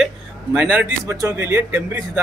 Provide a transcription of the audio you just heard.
Minorities बच्चों के लिए टेम्परेरी।